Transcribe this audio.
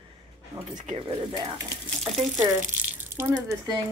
I'll just get rid of that. I think one of the things